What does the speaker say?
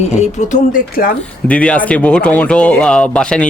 এই প্রথম দেখলাম। দিদি আজকে বহু টমেটো বাসায় নিয়ে।